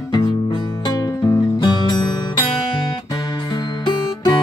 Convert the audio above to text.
(no speech)